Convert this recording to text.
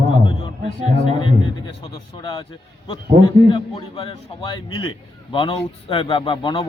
যতজন president, secretary থেকে সদস্যরা আছে, প্রত্যেকটা পরিবারের সবাই মিলে বন।